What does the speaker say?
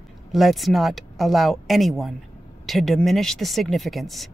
Let's not allow anyone to diminish the significance.